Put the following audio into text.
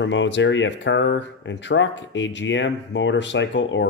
Modes there, you have car and truck, AGM, motorcycle, or